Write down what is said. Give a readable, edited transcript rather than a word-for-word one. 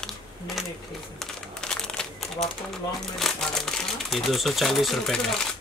नहीं नहीं, ठीक है। अब आपको लॉन्ग में दिखा रहे हैं, हाँ। ये 240 रुपये का है।